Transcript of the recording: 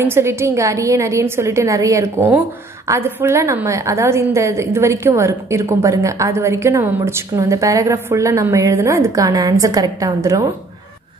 சொல்லிட்டு இங்கே அரியன் அரியன்னு சொல்லிட்டு நிறைய இருக்கும். அது ஃபுல்லாக நம்ம, அதாவது இந்த இது வரைக்கும் இருக்கும் பாருங்க, அது வரைக்கும் நம்ம முடிச்சுக்கணும். இந்த பேராகிராஃப் ஃபுல்லாக நம்ம எழுதுனா அதுக்கான ஆன்சர் கரெக்டாக வந்துடும்.